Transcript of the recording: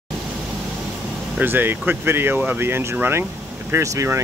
There's a quick video of the engine running. It appears to be running.